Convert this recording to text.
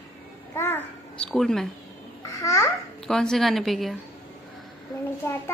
कहाँ? स्कूल में। हाँ। कौन से गाने पे किया? मैंने किया था।